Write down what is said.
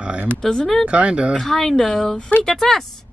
Time. Doesn't it? Kinda. Kind of. Wait, that's us.